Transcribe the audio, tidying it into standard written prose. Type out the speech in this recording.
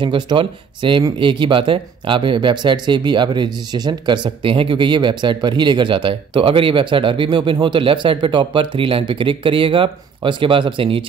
को install. Same एक ही बात है, आप वेबसाइट से भी आप रजिस्ट्रेशन कर सकते हैं क्योंकि ये वेबसाइट पर ही लेकर जाता है। तो अगर ये वेबसाइट अरबी में ओपन हो तो लेफ्ट साइड पे टॉप पर 3 लाइन पे क्लिक करिएगा आप और इसके बाद सबसे नीचे।